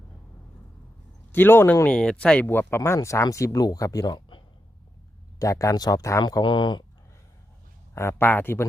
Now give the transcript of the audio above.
กิโลหนึ่งนี่ใส่บวบประมาณ30 ลูกครับพี่น้อง จากการสอบถามของ ป้าที่เพิ่น